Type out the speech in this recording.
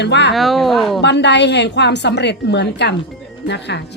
ว่า โอ้ บันไดแห่งความสำเร็จเหมือนกันนะคะ